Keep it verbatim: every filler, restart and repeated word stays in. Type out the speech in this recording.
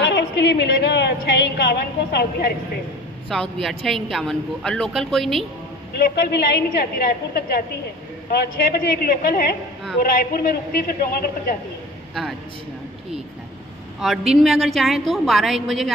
House के लिए मिलेगा छः इक्यावन को south Bihar express. South Bihar छः इक्यावन को। और लोकल कोई नहीं? लोकल भिलाई नहीं जाती, रायपुर तक जाती है। और छः बजे एक लोकल है, हाँ। वो रायपुर में रुकती है, फिर डोंगरगढ़ तक जाती है। अच्छा ठीक है। और दिन में अगर चाहें तो बारह एक बजे के।